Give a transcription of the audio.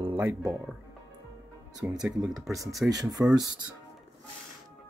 Lightbar. So when we take a look at the presentation first.